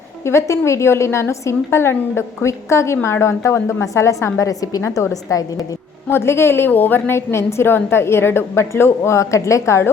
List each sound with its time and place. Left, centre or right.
0.3 s a woman's voice: left
4.8 s a woman's voice: left
5.3 s a woman's voice: left
6.1 s a woman's voice: left